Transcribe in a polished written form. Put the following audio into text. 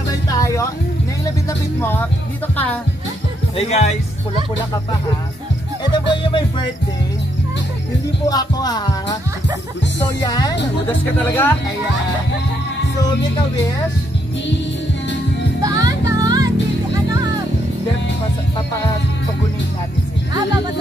Sabay tayo. Neng, lapit-lapit mo. Dito ka. Hey guys! Pula-pula ka pa ha. Ito po yung my birthday. Hindi po ako ha. So yan. Udas ka talaga? Ayan. So make a wish. Doon, doon! Ano? Then, papatugunin natin sila. Ah,.